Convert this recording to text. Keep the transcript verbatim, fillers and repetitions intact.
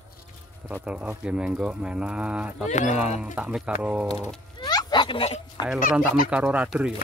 Throttle off nggih menggok menak, tapi memang tak mix karo aileron, tak mix karo rudder iki.